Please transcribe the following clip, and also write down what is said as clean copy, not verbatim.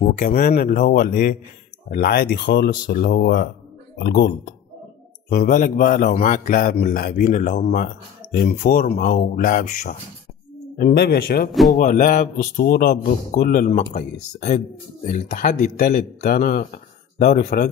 وكمان اللي هو الايه العادي خالص اللي هو ال gold. فما بالك بقى لو معاك لاعب من اللاعبين اللي هم ال inform أو لاعب الشهر. امبابي يا شباب هو لاعب أسطورة بكل المقاييس. التحدي الثالث بتاعنا دوري فرنسا.